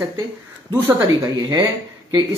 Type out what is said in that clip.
सकते। दूसरा तरीका यह है कि।